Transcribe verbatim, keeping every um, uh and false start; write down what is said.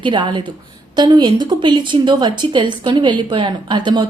రాలేదు. తను ఎందుకు పిలిచిందో వచ్చి తెలుసుకొని వెళ్ళిపోయాను. అర్థమవుతుందా?